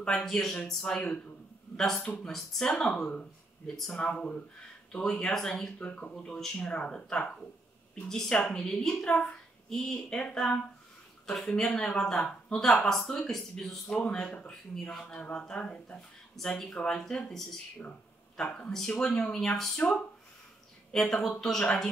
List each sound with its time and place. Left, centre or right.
0.0 s speech: centre
3.7 s speech: centre
4.0 s speech: centre
5.8 s speech: left; by 13.8 s centre
13.8 s speech: left; by 17.8 s centre
17.8 s a sound: centre
18.7 s speech: centre
19.3 s speech: centre
20.9 s speech: centre